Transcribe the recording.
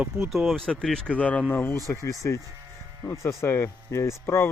Запутувався трішки, зараз на вусах висить. Ну, це все я і справлю.